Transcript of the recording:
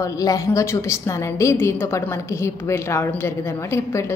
లెహంగా చూపిస్తున్నానండి. దీంతో పాటు మనకి హిప్ బెల్ట్ రావడం జరిగింది అనమాట. Hip belt.